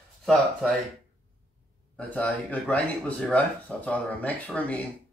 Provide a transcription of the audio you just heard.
So the gradient was 0, so it's either a max or a min.